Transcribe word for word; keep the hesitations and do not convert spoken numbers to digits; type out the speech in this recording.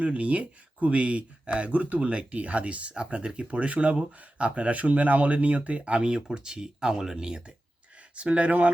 নিয়ে খুবই গুরুত্বপূর্ণ একটি হাদিস আপনাদেরকে পড়ে শোনাবো। আপনারা শুনবেন আমলের নিয়তে, আমিও পড়ছি আমলের নিয়তে। বিসমিল্লাহির রহমান।